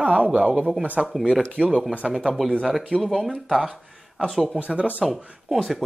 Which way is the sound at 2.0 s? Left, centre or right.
Centre.